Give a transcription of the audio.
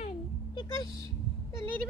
Because the lady.